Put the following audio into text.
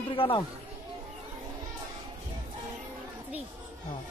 का नाम? हाँ।